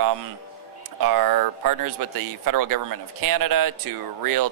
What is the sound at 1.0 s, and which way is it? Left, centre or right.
Speech, right.